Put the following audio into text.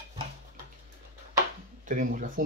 Tenemos la funda.